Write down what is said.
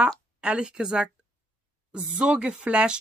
Ehrlich gesagt so geflasht.